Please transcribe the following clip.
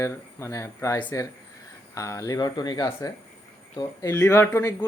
মানে প্রাইসের liver tonic আছে। তো এই লিভার টনিকগুলো।